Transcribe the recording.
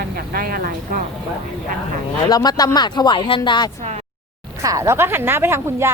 อยากได้อะไรก็บอกท่านค่ะ เรามาตำหมากถวายท่านได้ ใช่ ค่ะ แล้วก็หันหน้าไปทางคุณยาย